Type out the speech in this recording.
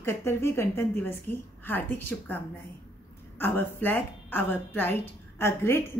71वें गणतंत्र दिवस की हार्दिक शुभकामनाएं। Our flag, our pride, a great.